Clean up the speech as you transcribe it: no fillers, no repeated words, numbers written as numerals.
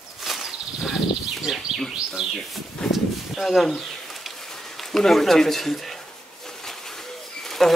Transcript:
Ja. Danke. Na dann. Guten Appetit. Guten Appetit.